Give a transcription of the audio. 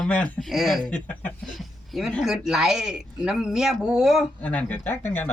แม่น เออ นี่มันคิดหลายนำเมียบู อันนั้นก็จักจังหยัง